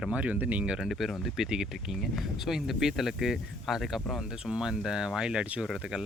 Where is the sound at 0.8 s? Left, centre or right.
Centre.